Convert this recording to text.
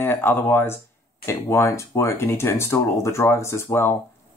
Otherwise, it won't work. You need to install all the drivers as well.